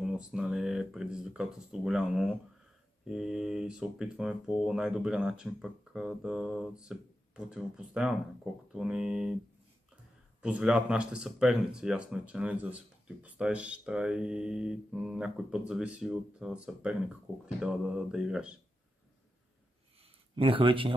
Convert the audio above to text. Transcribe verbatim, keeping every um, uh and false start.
Нали, е предизвикателство голямо и се опитваме по най-добрия начин пък да се противопоставяме, колкото ни позволяват нашите съперници. Ясно е, че нали, за да се противопоставиш, трябва и някой път зависи от съперника, колко ти дава да, да играеш. Минаха вече.